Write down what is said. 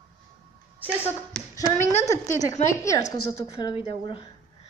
Sziasztok! És ha még nem tettétek meg, iratkozzatok fel a videóra.